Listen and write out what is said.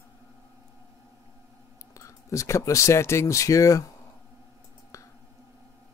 There's a couple of settings here.